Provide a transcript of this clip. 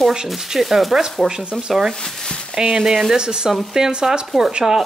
Portions, breast portions, I'm sorry. And then this is some thin sliced pork chop.